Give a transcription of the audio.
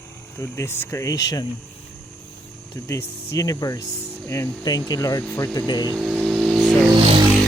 To this creation, to this universe, and thank you, Lord, for today. So.